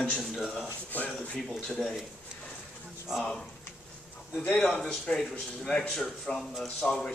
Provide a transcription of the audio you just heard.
Mentioned by other people today. The data on this page, which is an excerpt from the Solid Waste